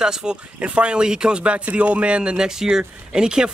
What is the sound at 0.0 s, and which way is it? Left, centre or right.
Speech, centre.